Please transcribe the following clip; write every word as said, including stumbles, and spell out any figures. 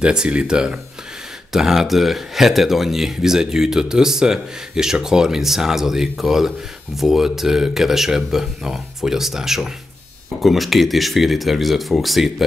Deciliter. Tehát heted annyi vizet gyűjtött össze, és csak harminc százalékkal volt kevesebb a fogyasztása. Akkor most két és fél liter vizet fogok.